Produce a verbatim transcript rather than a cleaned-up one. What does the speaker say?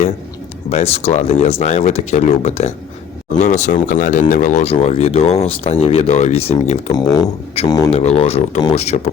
Без вкладень. Я знаю, ви таке любите. Давно на своєму каналі не виложував відео. Останнє відео вісім днів тому. Чому не виложував? Тому що,